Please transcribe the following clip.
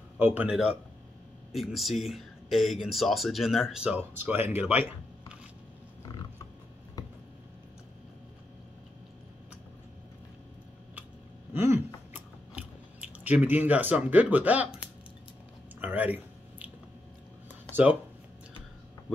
Open it up. You can see egg and sausage in there. So let's go ahead and get a bite. Jimmy Dean got something good with that. Alrighty. So